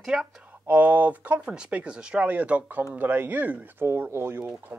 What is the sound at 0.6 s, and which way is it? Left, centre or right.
Speech, right.